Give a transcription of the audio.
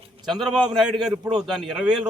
చంద్రబాబు నాయుడు గారు ఇప్పుడు దాన్ని 20,000.